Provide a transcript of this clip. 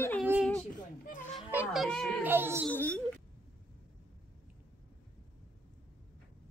Wow.